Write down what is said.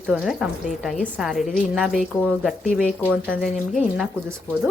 ಅಂದರೆ ಕಂಪ್ಲೀಟಾಗಿ ಸಾರು ಹಿಡಿದು. ಇನ್ನೂ ಬೇಕು, ಗಟ್ಟಿ ಬೇಕು ಅಂತಂದರೆ ನಿಮಗೆ ಇನ್ನೂ ಕುದಿಸ್ಬೋದು.